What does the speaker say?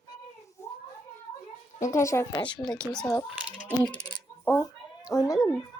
Arkadaşlar, karşımda kimse yok. O oynadın mı?